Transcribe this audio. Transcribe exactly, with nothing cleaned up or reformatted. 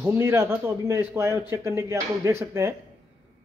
घूम नहीं रहा था, तो अभी मैं इसको आया हूँ चेक करने के लिए। आप लोग देख सकते हैं।